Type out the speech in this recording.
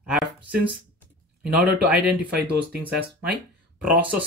Since in order to identify those things as my process.